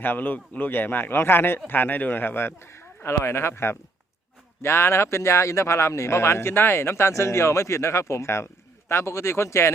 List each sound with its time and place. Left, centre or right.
0.0 s speech: left